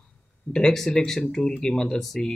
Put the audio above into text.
Direct selection tool की मदद से।